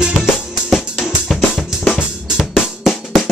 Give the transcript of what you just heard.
(no speech)